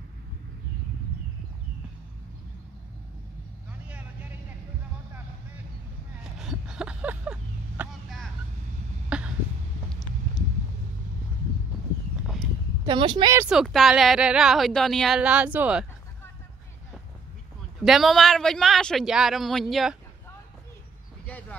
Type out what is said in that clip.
Daniela, gyere ide közel, András, a te most miért szoktál erre rá, hogy Daniellázol? De ma már vagy másodjára mondja. Figyelj,